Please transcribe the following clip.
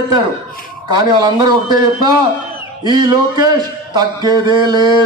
పెట్టారు. కానీ వాళ్ళందరూ ఒకటే చెప్పా, ఈ లోకేష్ తగ్గేదే లేదు.